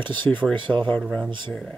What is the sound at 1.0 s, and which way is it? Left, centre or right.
Speech, centre.